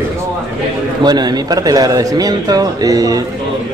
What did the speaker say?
Bueno, de mi parte el agradecimiento.